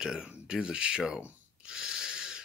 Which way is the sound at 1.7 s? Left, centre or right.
Centre.